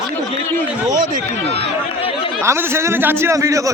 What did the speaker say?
আমি তো সেই জন্য যাচ্ছিলাম ভিডিও।